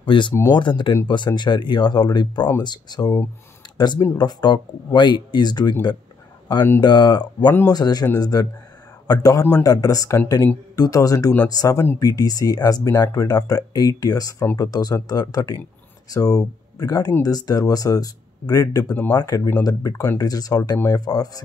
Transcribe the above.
which is more than the 10% share he has already promised. So there's been a lot of talk why he's doing that. And one more suggestion is that a dormant address containing 2207 BTC has been activated after 8 years from 2013. So regarding this, there was a great dip in the market. We know that Bitcoin reached its all-time high of